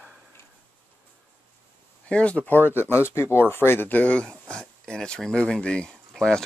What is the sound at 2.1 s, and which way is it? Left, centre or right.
Speech, centre.